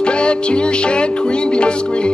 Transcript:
Bad tear shed, queen bee must squeeze.